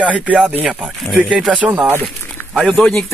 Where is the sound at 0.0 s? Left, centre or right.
Centre.